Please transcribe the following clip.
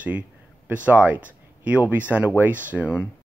Besides, he will be sent away soon.